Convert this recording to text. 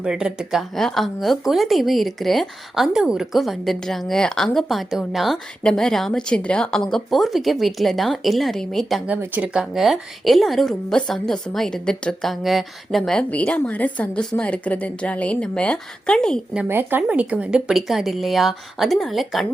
கும்பிடுறதுக்காக அவங்க குலதெய்வம் இருக்கிற அந்த ஊருக்கு வந்துடுறாங்க. அங்கே பார்த்தோன்னா நம்ம ராமச்சந்திரா அவங்க பூர்வீக வீட்டில் தான் எல்லாரையுமே தங்க வச்சிருக்காங்க. எல்லாரும் ரொம்ப சந்தோஷமா இருந்துட்டு இருக்காங்க. நம்ம வீராமாறன் சந்தோஷமா இருக்கிறதுன்றாலே நம்ம கண்மணிக்கு வந்து பிடிக்காது இல்லையா? அதனால.